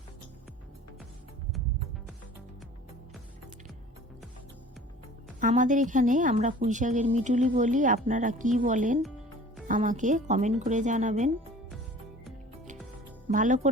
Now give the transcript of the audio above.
আমাদের এখানে আমরা পুঁইশাকের মিটুলি বলি, আপনারা কি বলেন আমাকে কমেন্ট করে জানাবেন। ভালো করে।